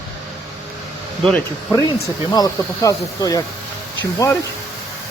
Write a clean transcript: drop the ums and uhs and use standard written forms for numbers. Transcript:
До речі, в принципі, мало хто показує, хто як чим варить.